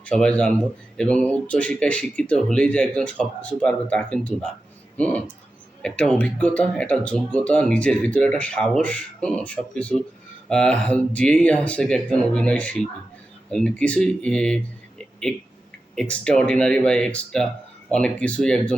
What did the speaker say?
সবাই জানবো। এবং উচ্চশিক্ষায় শিক্ষিত হলেই যে একজন সব কিছু পারবে তা কিন্তু না। হুম। একটা অভিজ্ঞতা, একটা যোগ্যতা, নিজের ভিতরে একটা সাহস, সব কিছু দিয়েই হচ্ছে গিয়ে একজন অভিনয় শিল্পী। কিছুই এক্সট্রা অর্ডিনারি বা এক্সট্রা অনেক কিছুই একজন।